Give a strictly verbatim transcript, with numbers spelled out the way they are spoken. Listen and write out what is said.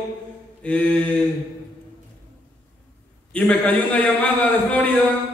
Eh, y me cayó una llamada de Florida.